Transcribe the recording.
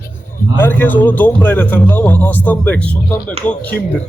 Herkes onu Dombra ile tanıdı ama Aslanbek Sultanbekov kimdir?